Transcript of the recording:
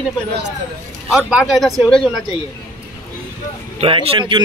और बाकायदा सेवरेज होना चाहिए। तो एक्शन क्यों?